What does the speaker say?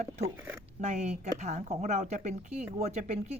วัตถุในกระถางของเราจะเป็นขี้วัวจะเป็นขี้